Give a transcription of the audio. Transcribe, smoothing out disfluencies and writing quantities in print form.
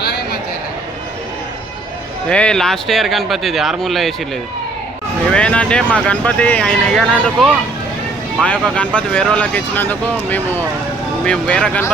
ఏ last year Ganapati ఇది ఆర్మూర్లో వేసిలేదు. మేమేంటంటే మా గణపతి ఆయన వేయనందుకు, మా యొక్క గణపతి వేరే వాళ్ళకి ఇచ్చినందుకు మేము వేరే గణపతి.